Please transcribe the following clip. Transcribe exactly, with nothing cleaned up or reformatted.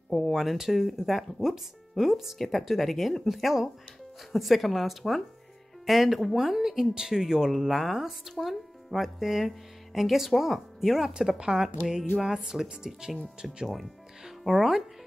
One and two that, whoops, oops, get that, do that again. Hello, second last one. And one into your last one right there. And guess what? You're up to the part where you are slip stitching to join. All right.